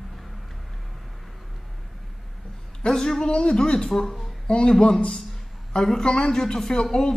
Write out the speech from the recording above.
As you will only do it for only once, I recommend you to fill all